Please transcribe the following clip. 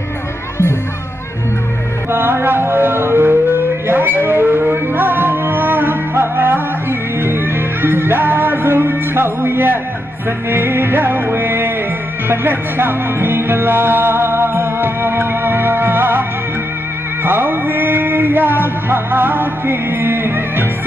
ပါရာယာနာဤလာဆုံး6ရက်စနေတဝေမနက်ချောင်းမင်္ဂလာအောင်စီရခါခင်။